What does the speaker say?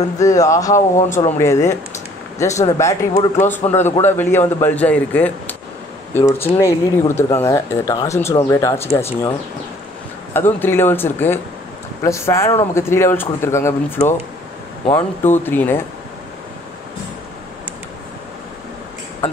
வந்து ஆஹா ஓஹோன்னு சொல்ல முடியாது. ஜஸ்ட் அந்த பேட்ரி போட்டு க்ளோஸ் பண்ணுறது கூட வெளியே வந்து பல்ஜாக இருக்குது. இதில் ஒரு சின்ன எல்இடி கொடுத்துருக்காங்க. இதை டார்ச்சுன்னு சொல்ல முடியாது, டார்ச்சுக்கு அசிங்கம். அதுவும் 3 லெவல்ஸ் இருக்குது. ப்ளஸ் ஃபேனும் நமக்கு 3 லெவல்ஸ் கொடுத்துருக்காங்க. வின்ஃப்ளோ 1 2 3ன்னு. அந்த